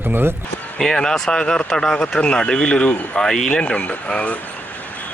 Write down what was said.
ഈ അനാസാഗർ തടാകത്തിന് നടുവിലൊരു ഐലൻഡ് ഉണ്ട്. അത്.